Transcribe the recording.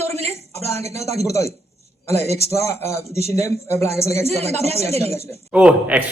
റൂമില്. ആ ബ്ലാങ്കറ്റിനകത്ത് ആക്കി കൊടുത്താൽ മതി. അല്ല, എക്സ്ട്രാ ജിഷിന്റെ ബ്ലാങ്കറ്റ്സ് അല്ലെങ്കിൽ എക്സ്ട്രാ. ഓ.